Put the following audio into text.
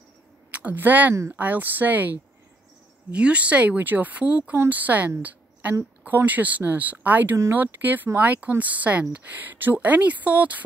Then I'll say, you say with your full consent and consciousness, I do not give my consent to any thought.